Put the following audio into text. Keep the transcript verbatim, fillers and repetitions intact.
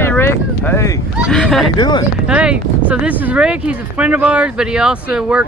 Hey, Rick. Hey, how you doing? Hey, so this is Rick. He's a friend of ours, but he also works.